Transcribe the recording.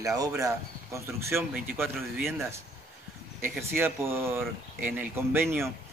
La obra Construcción 24 Viviendas, ejercida en el convenio.